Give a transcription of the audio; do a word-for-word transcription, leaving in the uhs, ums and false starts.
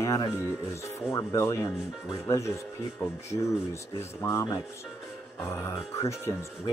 Is four billion religious people, Jews, Islamics, uh, Christians.